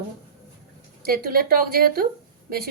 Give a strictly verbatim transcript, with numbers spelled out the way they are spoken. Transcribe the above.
তেঁতুলের টক যেহেতু বেশি।